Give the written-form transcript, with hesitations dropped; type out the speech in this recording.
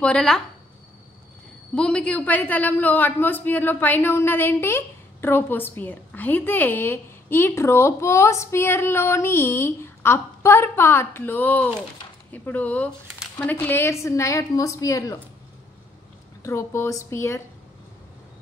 పొరలా? భూమికి ఉపరితలంలో అట్మాస్ఫియర్లో పైన ఉన్నదేంటి? ట్రోపోస్పియర్. అయితే ఈ ట్రోపోస్పియర్లోని అప్పర్ పార్ట్లో ఇప్పుడు మనకి లేయర్స్ ఉన్నాయి అట్మాస్ఫియర్లో, ట్రోపోస్పియర్,